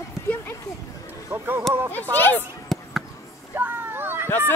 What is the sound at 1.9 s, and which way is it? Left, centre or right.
Speech, left.